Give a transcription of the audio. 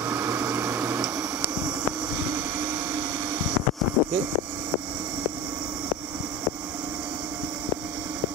Okay.